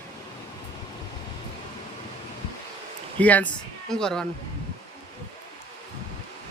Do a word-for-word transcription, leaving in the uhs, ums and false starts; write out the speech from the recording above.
હિયાંશ, શું કરવાનું?